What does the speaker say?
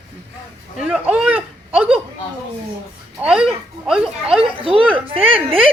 일로, 어유, 아이고, 아이고, 아이고, 아이고, 둘, 셋, 넷.